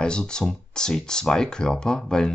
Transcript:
Also zum C2-Körper, weil